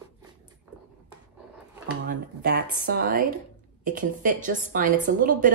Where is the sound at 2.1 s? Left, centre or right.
Right.